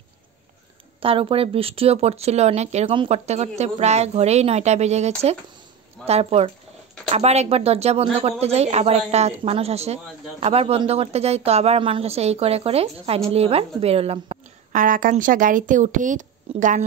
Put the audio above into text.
তার উপরে বৃষ্টিও পড়ছিল অনেক। এরকম করতে করতে প্রায় ঘরেই 9টা বেজে গেছে। তারপর আবার একবার দরজা বন্ধ করতে যাই, আবার একটা মানুষ আসে, আবার বন্ধ করতে যাই তো আবার মানুষ আসে, এই করে করে ফাইনালি এবার বেরোলাম। আর আকাঙ্ক্ষা গাড়িতে উঠেই গান।